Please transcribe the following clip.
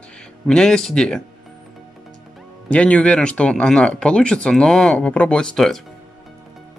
У меня есть идея. Я не уверен, что она получится, но попробовать стоит.